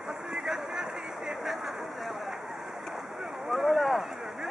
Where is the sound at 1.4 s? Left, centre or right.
Centre.